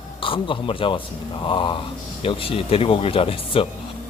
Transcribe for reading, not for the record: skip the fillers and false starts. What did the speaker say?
큰 거 한 마리 잡았습니다. 아, 역시 데리고 오길 잘했어.